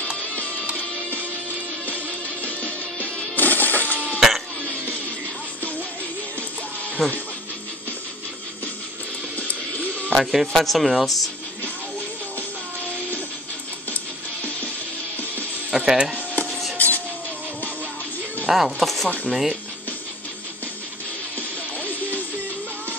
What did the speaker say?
Huh. Alright, can we find someone else? Okay. Ah, what the fuck, mate?